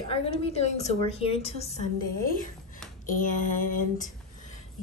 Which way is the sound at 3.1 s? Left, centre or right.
Left.